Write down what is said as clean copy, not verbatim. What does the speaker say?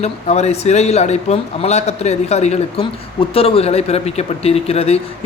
அவரை சிறையில் அடைப்பும் அமலாக்கத்துறை அதிகாரிகளுக்கும் உத்தரவுகளை பிறப்பிக்கப்பட்டிருக்கிறது.